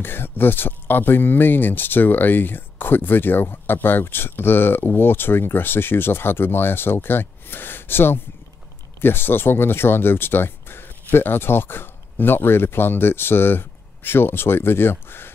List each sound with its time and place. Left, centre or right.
0.0 s speech: left